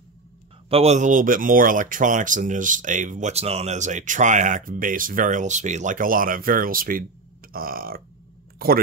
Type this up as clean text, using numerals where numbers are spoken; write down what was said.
But with a little bit more electronics than just a what's known as a triac-based variable speed, like a lot of variable speed quarter